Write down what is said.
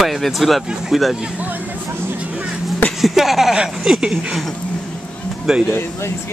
Playing, Vince. We love you. We love you. No, you don't.